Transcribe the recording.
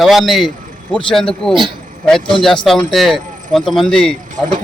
శవాన్ని పూడ్చేందుకు ప్రయత్నం చేస్తూ ఉంటే కొంతమంది.